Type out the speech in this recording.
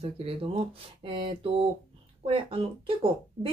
けれども、これ、結構、